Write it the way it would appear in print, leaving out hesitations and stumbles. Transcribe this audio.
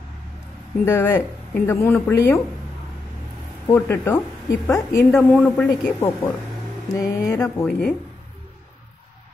இந்த 3 புள்ளியும் போட்டுட்டோம். இப்போ இந்த 3 புள்ளிக்கு போக போகிறோம். நேராக போய்.